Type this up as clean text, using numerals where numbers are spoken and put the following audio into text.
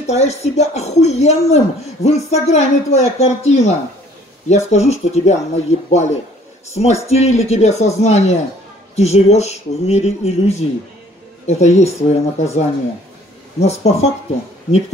Считаешь себя охуенным, в инстаграме твоя картина. Я скажу, что тебя наебали, смастерили тебе сознание. Ты живешь в мире иллюзий. Это есть твое наказание. Нас по факту никто.